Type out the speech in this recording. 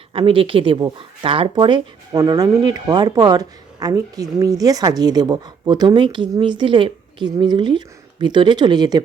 আমি রেখে দেবো। তারপরে 15 মিনিট হওয়ার পর আমি কিশমিশ দিয়ে সাজিয়ে দেবো। প্রথমেই কিশমিশ দিলে কিশমিশগুলির ভিতরে চলে যেতে।